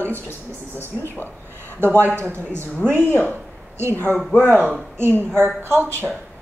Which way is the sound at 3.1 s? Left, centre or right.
Left.